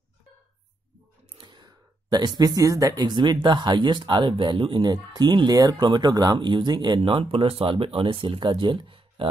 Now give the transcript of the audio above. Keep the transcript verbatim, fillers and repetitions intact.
The species that exhibit the highest R F value in a thin layer chromatogram using a non-polar solvent on a silica gel.